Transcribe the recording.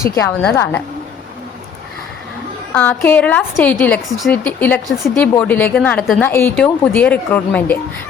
അപേക്ഷിക്കാവുന്നതാണ്. Kerala state electricity ബോർഡിലേക്ക് നടത്തുന്ന ഏറ്റവും പുതിയ റിക്രൂട്ട്മെൻറ്റ്.